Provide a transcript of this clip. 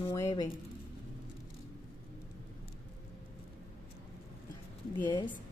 9, 10.